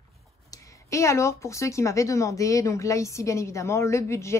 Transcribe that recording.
Et alors, pour ceux qui m'avaient demandé, donc là ici bien évidemment, le budget.